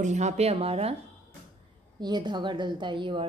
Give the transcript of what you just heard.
और यहाँ पे हमारा ये धागा डलता है, ये वाला।